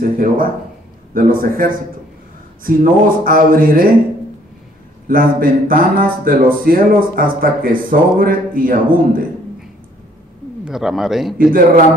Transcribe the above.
Jehová de los ejércitos. Si no, os abriré las ventanas de los cielos hasta que sobre y abunde. Derramaré. Y